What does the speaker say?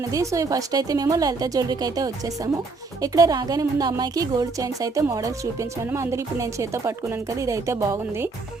So first అయితే మేము లలిత జ్యువెలరీకి అయితే వచ్చేసాము. ఇక్కడ రాగానే ముందు అమ్మాయికి గోల్డ్ చైన్స్ అయితే మోడల్స్ చూపించాము. అందరూ ఇప్పుడు నేను చేతితో పట్టుకున్నాను కదా, ఇదైతే బాగుంది.